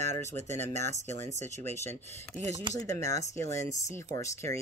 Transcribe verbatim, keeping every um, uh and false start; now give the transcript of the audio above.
Matters within a masculine situation, because usually the masculine seahorse carries